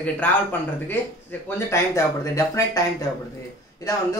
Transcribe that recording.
Travel பண்ணுறதுக்கு கொஞ்சம் time தேவைப்படுது, டெஃபினட் டைம் தேவைப்படுது. இதான் வந்து.